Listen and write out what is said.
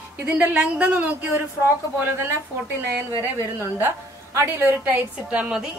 ഇതിന്റെ ലെങ്ത് എന്ന് നോക്കി ഒരു ഫ്രോക്ക് പോലെ തന്നെ 49 വരെ വരുന്നുണ്ട്. അടിയിലൊരു ടൈറ്റ്സ് ഇട്ടാൽ മതി.